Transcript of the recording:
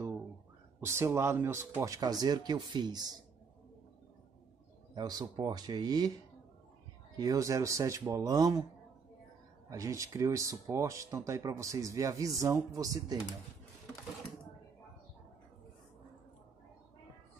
O celular no meu suporte caseiro que eu fiz. É o suporte aí, que eu 07 bolamos. A gente criou esse suporte, então tá aí para vocês verem a visão que você tem, ó.